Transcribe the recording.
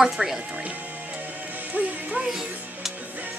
Or 303. 303.